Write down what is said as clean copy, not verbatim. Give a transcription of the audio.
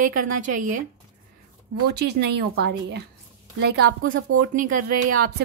करना चाहिए वो चीज़ नहीं हो पा रही है। लाइक आपको सपोर्ट नहीं कर रहे या आपसे।